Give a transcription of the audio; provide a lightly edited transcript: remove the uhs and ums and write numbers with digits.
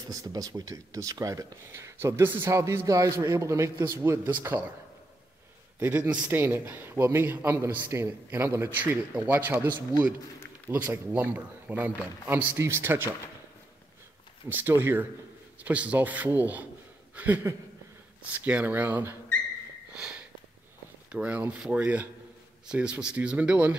That's the best way to describe it. So this is how these guys were able to make this wood this color. They didn't stain it. Well, me, I'm going to stain it, and I'm going to treat it, and watch how this wood looks like lumber when I'm done. I'm Steve's Touch-Up. I'm still here. This place is all full. Scan around. Go around for you. See, this is what Steve's been doing.